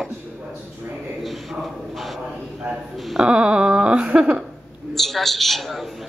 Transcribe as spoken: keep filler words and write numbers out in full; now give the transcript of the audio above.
Aww. Scratch the shit out of me.